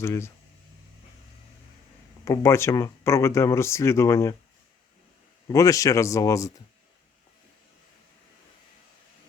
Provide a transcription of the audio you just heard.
Залізе. Побачимо, проведемо розслідування. Буде ще раз залазити?